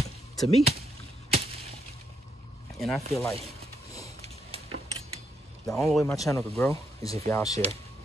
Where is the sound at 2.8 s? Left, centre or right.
Centre.